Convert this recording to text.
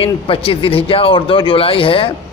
25 ज़िलहिज्जा और 2 जुलाई है।